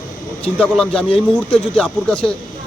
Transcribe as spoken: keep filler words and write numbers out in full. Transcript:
চিন্তা করলাম যে আমি এই মুহূর্তে যদি আপুর কাছে।